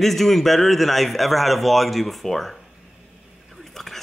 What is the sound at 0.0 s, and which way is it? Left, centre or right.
Speech, centre.